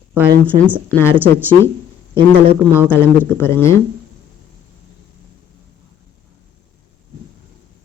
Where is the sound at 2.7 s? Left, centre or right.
Centre.